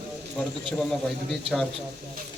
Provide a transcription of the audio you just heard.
വർദ്ധിച്ചു വന്ന വൈദ്യുതി ചാർജ്.